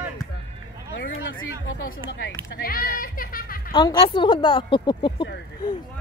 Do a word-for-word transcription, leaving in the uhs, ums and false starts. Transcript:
Marunong lang si Opaw sumakay. Sakay na lang. Angkas mo daw.